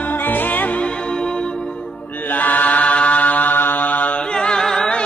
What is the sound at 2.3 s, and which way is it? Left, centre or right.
A capella, left.